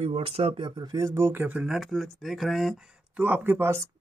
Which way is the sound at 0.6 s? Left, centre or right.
Right.